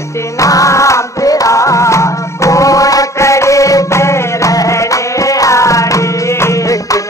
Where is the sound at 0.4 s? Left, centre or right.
Left.